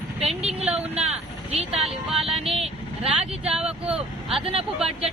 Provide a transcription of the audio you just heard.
Pending లో ఉన్న జీతాలు ఇవ్వాలని, రాగి జావకు అదనపు బడ్జెట్.